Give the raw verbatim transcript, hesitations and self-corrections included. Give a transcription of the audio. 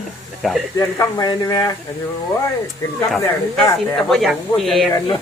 ครับ เปลี่ยนคำใหม่นี่แม่อันนี้โอ้ยขึ้นคำแรกนี่ข้าแต่บ่สูงบ่เจริญ